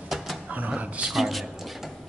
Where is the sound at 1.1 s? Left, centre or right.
Centre.